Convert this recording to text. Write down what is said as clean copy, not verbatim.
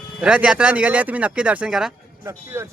रथयात्रा निघाली आहे, तुम्ही नक्की दर्शन करा. नक्की.